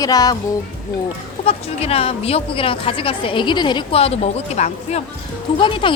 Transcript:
뭐 호박죽이랑 미역국이랑 가져갔어요. 애기들 데리고 와도 먹을 게 많고요. 도가니탕.